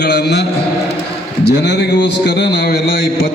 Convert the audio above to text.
ಗಳನ್ನ ಜನರಿಗೋಸ್ಕರ ನಾವೆಲ್ಲ ಈ.